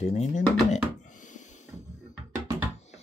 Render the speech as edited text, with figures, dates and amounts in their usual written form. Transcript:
In a minute.